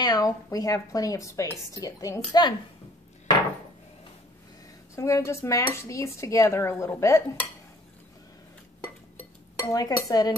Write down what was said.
Now we have plenty of space to get things done. So I'm going to just mash these together a little bit. And like I said, in